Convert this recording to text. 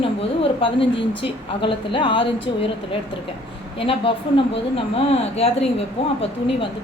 போது ஒரு 15 இன்ச்சு அகலத்தில் 6 இன்ச்சு உயரத்தில் எடுத்திருக்கேன். ஏன்னா பஃப்னும் போது நம்ம கேதரிங் வைப்போம், அப்போ துணி வந்து.